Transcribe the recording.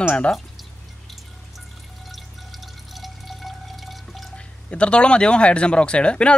വേണ്ട, ഇത്രത്തോളം മതിയാവും ഹൈഡ്രജൻ പെറോക്സൈഡ്. പിന്നെ അത്